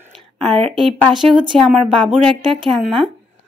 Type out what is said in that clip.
আর এই পাশে হচ্ছে আমার বাবুর একটা খেলনা।